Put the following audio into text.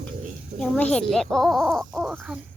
ยังไม่เห็นเลยโอ้โอ้โอ้คัน